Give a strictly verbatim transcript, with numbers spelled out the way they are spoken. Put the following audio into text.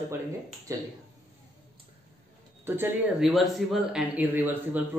पढ़ेंगे। चलिए तो चलिए reversible and irreversible.